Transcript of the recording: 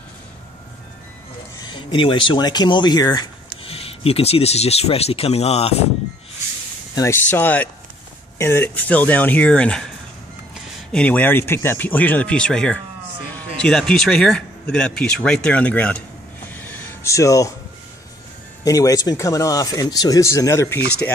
Anyway, so when I came over here, you can see this is just freshly coming off. And I saw it, and it fell down here. And anyway, I already picked that piece. Oh, here's another piece right here. See that piece right here? Look at that piece right there on the ground. So anyway, it's been coming off. And so this is another piece to add.